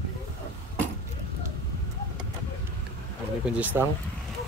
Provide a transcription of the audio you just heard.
Nah, ini kunci stang.